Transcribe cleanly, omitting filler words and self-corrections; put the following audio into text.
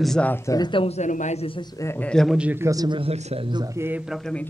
Exato. Eles estão usando mais esse, o termo de Customer Success, do que propriamente.